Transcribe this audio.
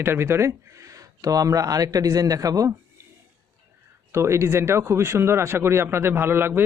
এটার ভিতরে। তো আমরা আরেকটা ডিজাইন দেখাবো। তো এই ডিজাইনটাও খুবই সুন্দর, আশা করি আপনাদের ভালো লাগবে।